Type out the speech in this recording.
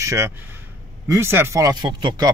Műszerfalat fogtok kapni.